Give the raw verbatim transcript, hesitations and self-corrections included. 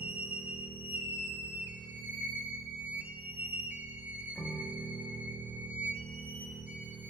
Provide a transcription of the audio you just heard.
(no speech)